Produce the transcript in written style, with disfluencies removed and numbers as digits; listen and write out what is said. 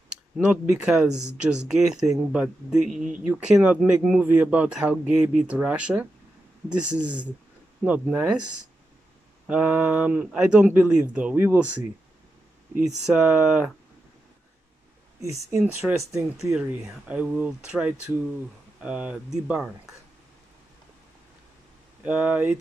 Not because just gay thing, but you cannot make movie about how gay beat Russia. This is not nice. I don't believe though. We will see. It's interesting theory. I will try to debunk. It